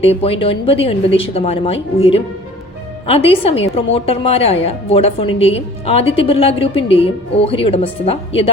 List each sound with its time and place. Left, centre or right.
0.0 s a woman's voice: centre